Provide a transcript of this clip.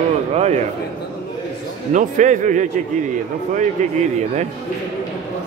Olha, não fez do jeito que queria, não foi o que queria, né?